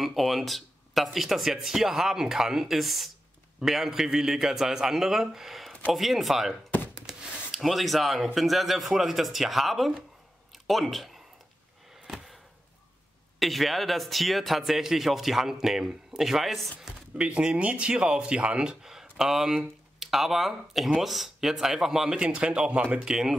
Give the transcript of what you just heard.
Und dass ich das jetzt hier haben kann, ist mehr ein Privileg als alles andere. Auf jeden Fall muss ich sagen, ich bin sehr, sehr froh, dass ich das Tier habe. Und ich werde das Tier tatsächlich auf die Hand nehmen. Ich weiß, ich nehme nie Tiere auf die Hand, aber ich muss jetzt einfach mal mit dem Trend auch mal mitgehen.